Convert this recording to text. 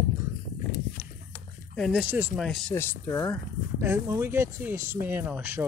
And this is my sister. And when we get to Eastman, I'll show